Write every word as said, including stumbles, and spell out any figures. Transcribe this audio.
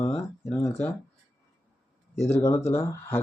என்னன்னாக்கா எதிர்காலத்தில்.